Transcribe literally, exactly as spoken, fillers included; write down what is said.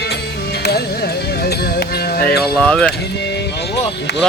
Eyvallah abi. Bravo.